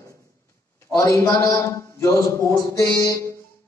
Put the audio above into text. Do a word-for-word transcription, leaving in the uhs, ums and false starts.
اور ایون جو سپورٹس دے۔